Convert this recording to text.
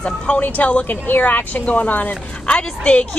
Some ponytail looking ear action going on, and I just think